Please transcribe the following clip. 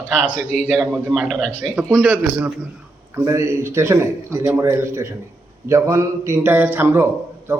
কথা আছে যে এই জায়গার মধ্যে মালটা রাখছে। তো কোন জায়গায় গেছেন আপনারা? আমরা এই স্টেশনে, তেলিয়ামুড়া রেল স্টেশনে। যখন 3টায় থামলো।